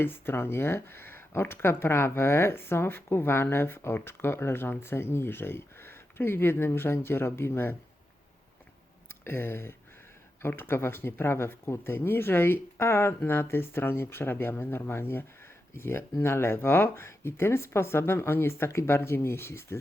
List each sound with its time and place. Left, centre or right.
0.0 s speech: left
9.2 s speech: left